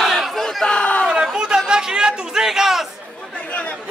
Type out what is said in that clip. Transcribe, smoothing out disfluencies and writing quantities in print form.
¡Puta! ¡Puta, anda aquí a tus hijas!